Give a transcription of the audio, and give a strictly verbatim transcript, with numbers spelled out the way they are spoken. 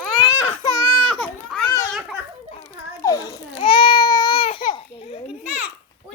근데.